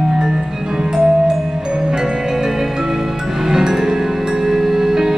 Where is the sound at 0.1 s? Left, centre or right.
Centre.